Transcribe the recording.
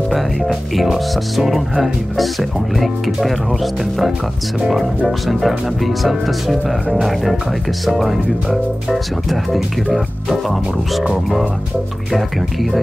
Päivä ilossa surun häivä, se on leikki perhosten tai katse vanhuksen täynnä viisautta syvää, nähden kaikessa vain hyvää. Se on tähtiin kirjattu, aamuruskoon maalattu, jääköön kiire.